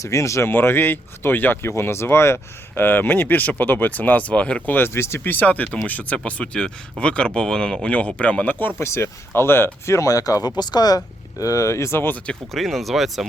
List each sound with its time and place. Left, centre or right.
0.0 s speech: left; by 4.7 s centre
4.7 s speech: left
5.3 s speech: left
8.8 s speech: left
9.8 s speech: left
10.6 s speech: left
12.1 s speech: centre
12.5 s speech: centre